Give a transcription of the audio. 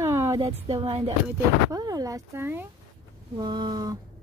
Wow, that's the one that we take photo last time. Wow.